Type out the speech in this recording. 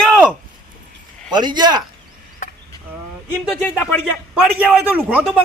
પડી ગયા. એમ તો છે રીતના પડી ગયા? પડી ગયા હોય તો લુગડો તો.